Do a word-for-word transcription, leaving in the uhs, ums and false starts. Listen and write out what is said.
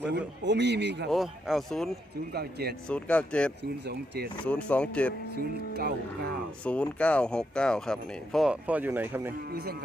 โอ้มีมีครับ โอ้เอาศูนย์ ศูนย์เก้าเจ็ด ศูนย์เก้าเจ็ด ศูนย์สองเจ็ด ศูนย์สองเจ็ด ศูนย์เก้าหกเก้า ศูนย์เก้าหกเก้าครับนี่พ่อพ่ออยู่ไหนครับนี่ อยู่เส้น